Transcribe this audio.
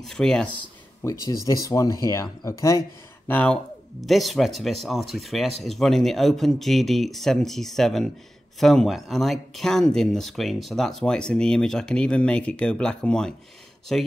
3S, which is this one here, okay? Now, this Retevis RT3S is running the OpenGD77 firmware, and I can dim the screen, so that's why it's in the image. I can even make it go black and white. So